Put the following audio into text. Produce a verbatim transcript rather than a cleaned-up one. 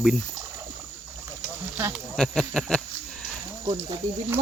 บิน คนก็ที่บิน.